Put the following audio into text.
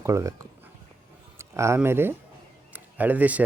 ಕೊಡಬೇಕು. ಆಮೇಲೆ ಹಳದಿ.